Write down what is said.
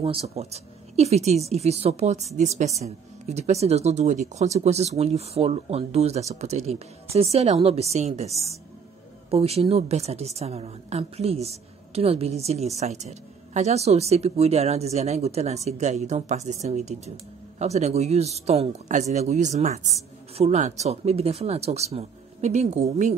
Wan support. If you support this person, if the person does not do well, the consequences will only fall on those that supported him. Sincerely, I will not be saying this, but we should know better this time around. And please, do not be easily incited. I just hope say people wey dey around this guy, na go tell am say, guy, you don pass this thing wey dey do. I hope say dem go use tongue, as in dem go use maths, follow and talk. Maybe dem follow and talk small. Maybe go.